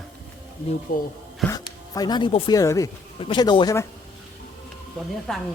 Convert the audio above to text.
นิวโป ฮะไฟหน้านิวโปรเฟียเลยพี่ ไม่ใช่โดใช่ไหม ตอนนี้สั่ง